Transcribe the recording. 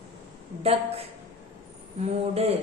டக் மூடு.